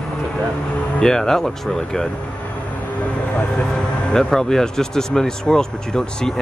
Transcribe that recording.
Yeah, that looks really good. That probably has just as many swirls, but you don't see